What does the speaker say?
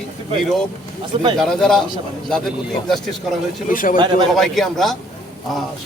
নীরব, যারা যারা যাদের প্রতি ইনজাস্টিস করা হয়েছিল সবাইকে আমরা।